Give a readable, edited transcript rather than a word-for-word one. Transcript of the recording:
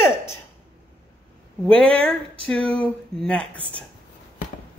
It. Where to next?